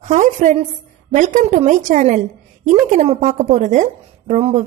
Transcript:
Hi friends, welcome to my channel. இன்னைக்கு நம்ம பார்க்க போகிறது ரொம்ப